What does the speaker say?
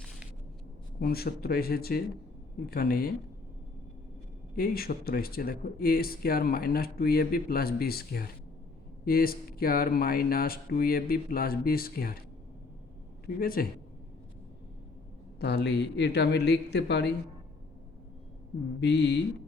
কোন সূত্র এসেছে এখানে? এই সূত্র এসেছে, দেখো, a square minus two a b plus b square, a square minus two a b plus b square, ঠিক আছে? তাহলে এটা আমি লিখতে পারি বি।